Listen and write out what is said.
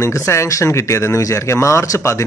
നിങ്ങൾക്ക് സാങ്ഷൻ കിട്ടിയതെന്ന് വിചാരിക്കാം. മാർച്ച്